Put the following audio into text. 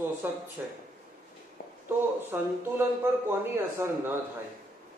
શોષક છે, તો સંતુલન પર કોની અસર ન થાય?